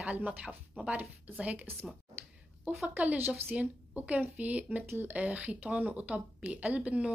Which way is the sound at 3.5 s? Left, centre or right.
Right.